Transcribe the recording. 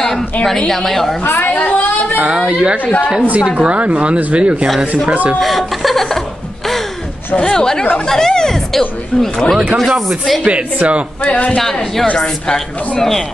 Running down my arms. I love it. You actually can see the grime on this video camera. That's impressive. Ew, I don't know what that is. Ew. Well, it comes off with spit, so. Not yours. Giant pack of stuff.